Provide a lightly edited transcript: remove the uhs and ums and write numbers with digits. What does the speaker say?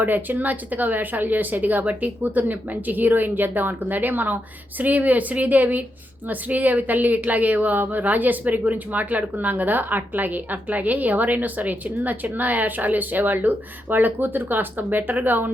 ఆవిడ చిన్న చితక వేషాలు చేసేది కాబట్టి కూతుర్ని మంచి హీరోయిన్ చేద్దాం అనుకుంది. అదే మనం శ్రీదేవి తల్లి ఇట్లాగే రాజేశ్వరి గురించి మాట్లాడుకున్నాం కదా, అట్లాగే ఎవరైనా సరే చిన్న చిన్న వేషాలు వేసేవాళ్ళు వాళ్ళ కూతురు కాస్త బెటర్గా.